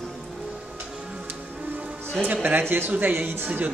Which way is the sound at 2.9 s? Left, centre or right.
Right.